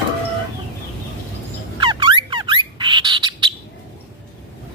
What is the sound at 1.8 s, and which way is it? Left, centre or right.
Bird, centre.